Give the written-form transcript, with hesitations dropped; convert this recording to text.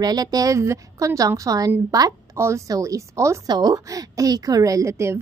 Relative conjunction, but also is also a correlative.